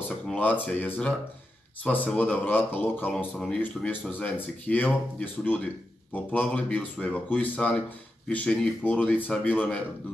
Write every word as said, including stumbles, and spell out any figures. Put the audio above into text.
Se akumulacija jezera, sva se voda vratila lokalnom stanovništvu, mjesnoj zajednici Kijevo, gdje su ljudi poplavili, bili su evakuisani, više njih porodica bilo je.